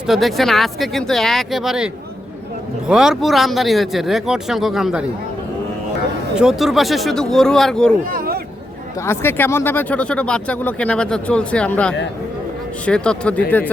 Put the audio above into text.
তো দেখছেন আজকে কিন্তু একেবারে ভরপুর আমদানি হয়েছে, রেকর্ড সংখ্যক আমদানি। চতুর্পাশে শুধু গরু আর গরু। তো আজকে কেমন দামে ছোট ছোট বাচ্চাগুলো কেনাবেচা চলছে আমরা সে তথ্য দিতে।